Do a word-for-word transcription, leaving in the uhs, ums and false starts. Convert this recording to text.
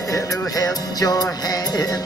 Who held your hand.